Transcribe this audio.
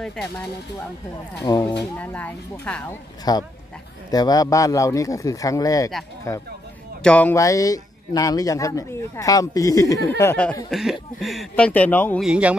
ยแต่มาในตัวอำเภอค่ะ อ๋อ กุฉินารายณ์บัวขาว ครับ จ้ะ แต่ว่าบ้านเรานี่ก็คือครั้งแรก จ้ะ ครับ จองไว้นานหรือยังครับเนี่ย ข้ามปีค่ะ ข้ามปี ตั้งแต่น้องอุ๋งอิงยัง